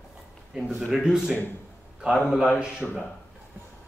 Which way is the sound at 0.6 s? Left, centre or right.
Centre.